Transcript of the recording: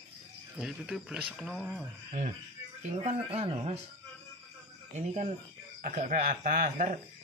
Ya itu tuh blesek no. Ini kan anu, Mas. Ini kan agak ke atas, ntar.